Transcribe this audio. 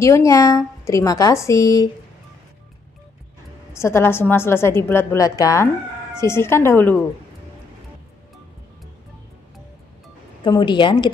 Videonya. Terima kasih. Setelah semua selesai dibulat-bulatkan, sisihkan dahulu. Kemudian kita